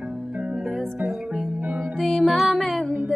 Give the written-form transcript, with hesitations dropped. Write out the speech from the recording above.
Descubriendo últimamente.